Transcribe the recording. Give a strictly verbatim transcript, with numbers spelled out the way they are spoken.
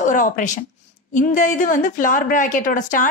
ஒரு ஆப்ரேஷன். இந்த இது வந்து ஃப்ளார் ப்ராக்கெட்டோட ஸ்டார்ட்.